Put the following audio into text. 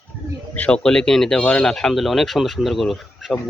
সকলে কিনে নিতে পারেন। আলহামদুলিল্লাহ, অনেক সুন্দর সুন্দর গরু সব।